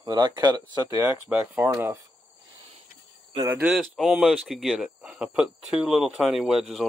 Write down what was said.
That I cut it, set the axe back far enough that I just almost could get it. I put two little tiny wedges on.